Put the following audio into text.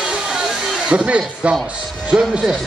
Nog meer, dames. 67.